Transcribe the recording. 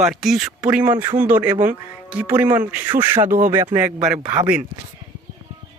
আর কি পরিমাণ সুন্দর এবং কি পরিমাণ সুস্বাদু হবে আপনি একবারে ভাবেন।